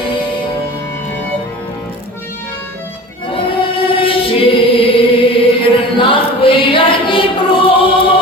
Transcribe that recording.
Вечір на хвилях Дніпро.